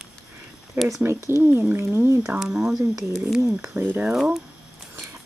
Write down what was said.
There's Mickey and Minnie and Donald and Daisy and Pluto.